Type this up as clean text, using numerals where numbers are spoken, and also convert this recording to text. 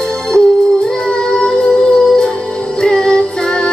Góralu, praca.